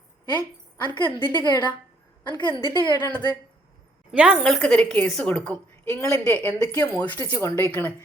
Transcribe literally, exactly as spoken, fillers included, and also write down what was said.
ഏ, അനക്ക് എന്തിന്റെ കേടാ? അനക്ക് എന്തിന്റെ കേടാണത്? ഞാൻ നിങ്ങൾക്കെതിരെ കേസ് കൊടുക്കും. നിങ്ങളെന്റെ എന്തൊക്കെയോ മോഷ്ടിച്ച് കൊണ്ടുപോയിക്കണ്.